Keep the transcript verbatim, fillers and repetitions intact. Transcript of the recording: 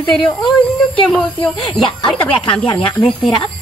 En serio, ay, no, qué emoción. Ya, ahorita voy a cambiarme, ¿ya? ¿Me esperas?